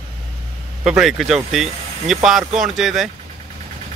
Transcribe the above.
ഇപ്പോൾ ബ്രേക്ക് ചവിട്ടി. ഇനി പാർക്ക് ഓൺ ചെയ്തേ.